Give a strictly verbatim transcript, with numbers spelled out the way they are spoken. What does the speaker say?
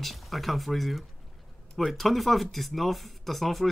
I can't freeze you. Wait, twenty-five does not, does not freeze.